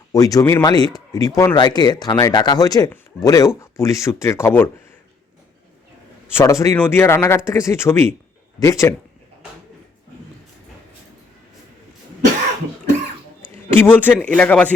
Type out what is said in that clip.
ওই জমির মালিক রিপন রায়কে থানায় ডাকা হয়েছে বলেও পুলিশ সূত্রের খবর। সরাসরি নদিয়া রানাঘাট থেকে সেই ছবি দেখছেন। কি বলছেন এলাকাবাসী?